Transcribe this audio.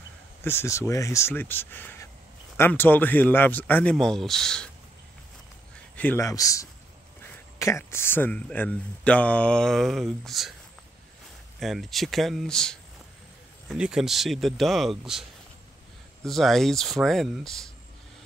This is where he sleeps. I'm told he loves animals. He loves cats and dogs and chickens. And you can see the dogs. These are his friends.